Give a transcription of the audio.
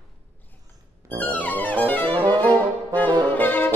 (no speech)